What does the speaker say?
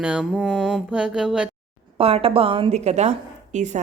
నమో భగవతే. పాట బాగుంది కదా. ఈసారి.